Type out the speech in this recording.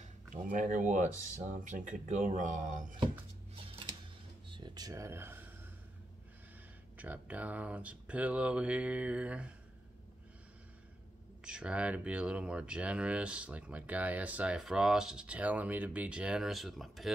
No matter what, something could go wrong. So try to drop down some pillow here. Try to be a little more generous, like my guy S.I. Frost is telling me to be generous with my pillow.